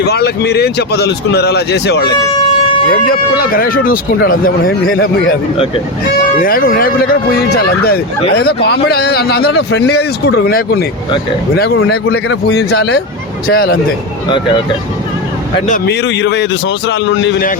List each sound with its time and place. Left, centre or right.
0.0 s a man's voice: left
3.1 s a man's voice: left
6.4 s a man's voice: left
12.0 s a man's voice: left
15.6 s a man's voice: left